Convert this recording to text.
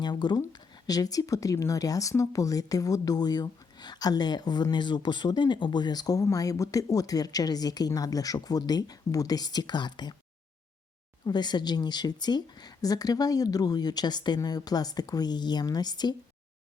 В ґрунт живці потрібно рясно полити водою, але внизу посудини обов'язково має бути отвір, через який надлишок води буде стікати. Висаджені живці закриваю другою частиною пластикової ємності.